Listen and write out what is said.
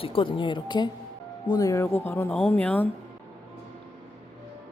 있거든요. 이렇게 문을 열고 바로 나오면.